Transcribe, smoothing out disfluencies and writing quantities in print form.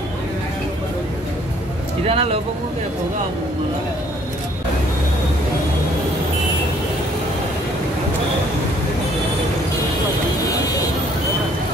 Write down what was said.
ఇదేనా లోపం పోగా.